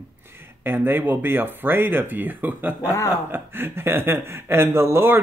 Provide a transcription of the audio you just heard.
And they will be afraid of you. Wow. And the Lord